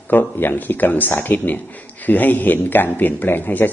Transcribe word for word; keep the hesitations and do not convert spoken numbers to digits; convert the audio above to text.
ก็อย่างที่กำลังสาธิตเนี่ยคือให้เห็นการเปลี่ยนแปลงให้ชัด